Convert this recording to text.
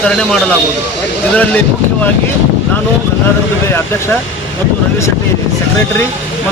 ವಿತರಣೆ ಮಾಡಲಾಗುವುದು. ಇದರಲ್ಲಿ ಮುಖ್ಯವಾಗಿ ನಾನು ಗಂಗಾಧರ ದುಬೆ ಅಧ್ಯಕ್ಷ ಮತ್ತು ರವಿ ಶೆಟ್ಟಿ ಸೆಕ್ರೆಟರಿ.